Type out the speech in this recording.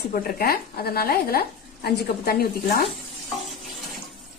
போட்டிருக்கேன். அதனால இதுல 5 கப் தண்ணி ஊத்திக்கலாம்.